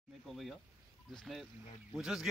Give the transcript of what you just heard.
Snake over here, जिसने, who just.